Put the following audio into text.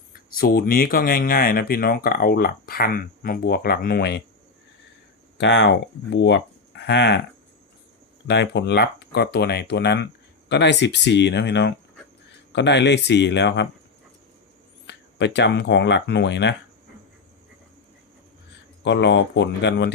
สูตรนี้ก็ง่ายๆนะพี่น้องก็เอาหลักพันมาบวกหลักหน่วย 9 บวก 5 ได้ผลลัพธ์ก็ตัวไหนตัวนั้นก็ได้ 14 นะพี่น้อง ก็ได้เลข 4 แล้วครับ ประจำของหลักหน่วยนะ ก็รอผลกันวัน